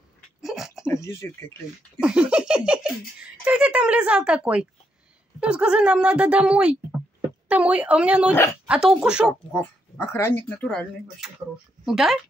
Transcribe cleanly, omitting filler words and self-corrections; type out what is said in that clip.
Лежит как я. Что ты там лизал такой? Ну, скажи, нам надо домой. Домой, а у меня ноги. А то укушу. Охранник натуральный, вообще хороший. Да?